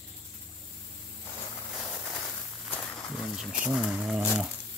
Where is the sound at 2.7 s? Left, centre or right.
Centre.